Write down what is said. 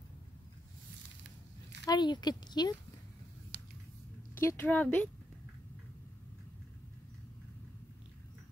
Are you cute, cute? Cute rabbit?